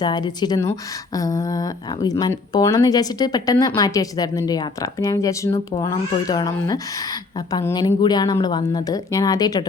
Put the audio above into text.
വിചാരിച്ചിരുന്നു. പോകണമെന്ന് വിചാരിച്ചിട്ട് പെട്ടെന്ന് മാറ്റി വെച്ചതായിരുന്നു എന്റെ യാത്ര. അപ്പം ഞാൻ വിചാരിച്ചിരുന്നു പോകണം, പോയി തൊഴണം എന്ന്. അപ്പം അങ്ങനെയും കൂടിയാണ് നമ്മൾ വന്നത്. ഞാൻ ആദ്യമായിട്ടോ.